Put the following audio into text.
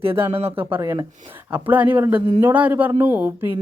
നിർത്തിയതാണെന്നൊക്കെ പറയണേ. അപ്പോഴും അനി പറയുന്നുണ്ട്, നിന്നോടാര് പറഞ്ഞു?